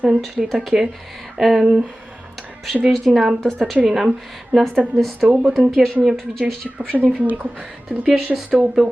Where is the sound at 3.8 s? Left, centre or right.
Centre.